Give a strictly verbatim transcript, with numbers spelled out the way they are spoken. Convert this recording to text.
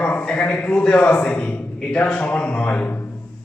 এখানে ক্লু দেওয়া আছে কি এটা সমান নয়।